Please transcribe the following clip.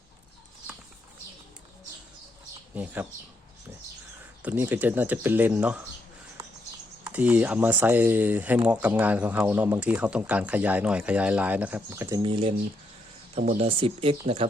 นี่ครับ ตัวนี้ก็จะน่าจะเป็นเลนส์เนาะ ที่เอามาใส่ให้เหมาะกับงานของเราเนาะบางทีเขาต้องการขยายหน่อยขยายหลายนะครับมันก็จะมีเลนส์ ทั้งหมดนะ 10x นะครับ